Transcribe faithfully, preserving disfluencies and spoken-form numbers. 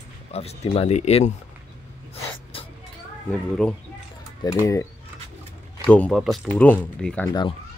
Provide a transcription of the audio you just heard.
Habis dimandiin. Ini burung. Jadi domba plus burung di kandang.